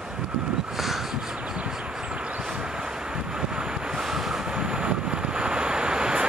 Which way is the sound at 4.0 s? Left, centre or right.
Centre.